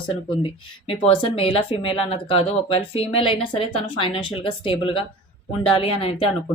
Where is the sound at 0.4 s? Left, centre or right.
Left.